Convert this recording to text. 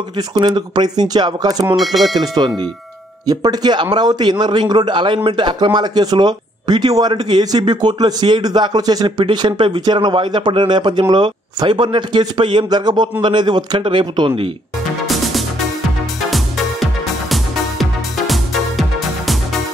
తీసుకునేందుకు ప్రయత్నించే అవకాశం ఉన్నట్లుగా తెలుస్తోంది. ఇప్పటికే Amaravati inner ring road alignment అక్రమాల కేసులో పీటీ వారెంట్కు ఏసీబీ కోర్టులో సిఐడి దాఖలు చేసిన పిటిషన్పై విచారణ వాయిదా పడిన నేపథ్యంలో ఫైబర్ నెట్ కేసుపై ఏం జరగబోతుందనేది ఉత్కంఠ రేపుతోంది.